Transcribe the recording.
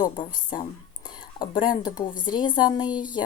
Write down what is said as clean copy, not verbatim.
Подобався. Бренд був зрізаний.